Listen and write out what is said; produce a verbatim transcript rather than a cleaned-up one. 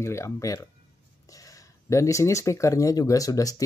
miliampere. Dan di sini speakernya juga sudah.